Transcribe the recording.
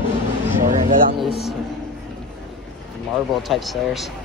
So we're going to go down these marble type stairs.